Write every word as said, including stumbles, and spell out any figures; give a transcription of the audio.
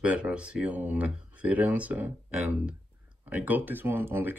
Superazione Firenze, and I got this one only.